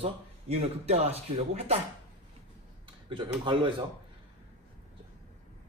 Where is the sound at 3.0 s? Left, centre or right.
Right.